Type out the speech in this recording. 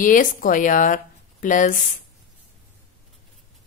A square plus.